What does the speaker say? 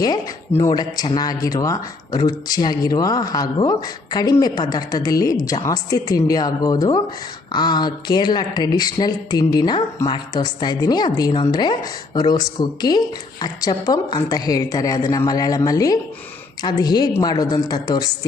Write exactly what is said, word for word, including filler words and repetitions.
ನೋಡೋಕ್ಕೆ ಚೆನ್ನಾಗಿರುವ, ರುಚಿಯಾಗಿರುವ ಹಾಗೂ ಕಡಿಮೆ ಪದಾರ್ಥದಲ್ಲಿ ಜಾಸ್ತಿ ತಿಂಡಿ ಆಗೋದು ಆ ಕೇರಳ ಟ್ರೆಡಿಷ್ನಲ್ ತಿಂಡಿನ ಮಾಡಿ ತೋರಿಸ್ತಾ ಇದ್ದೀನಿ. ಅದೇನು ಅಂದರೆ ರೋಸ್ ಕುಕ್ಕಿ, ಅಚ್ಚಪ್ಪಂ ಅಂತ ಹೇಳ್ತಾರೆ ಅದನ್ನು ಮಲಯಾಳಮಲ್ಲಿ. ಅದು ಹೇಗೆ ಮಾಡೋದಂತ ತೋರಿಸ್ತೀನಿ.